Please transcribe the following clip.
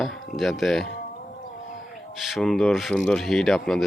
যাতে সুন্দর সুন্দর হিট আপনাদের।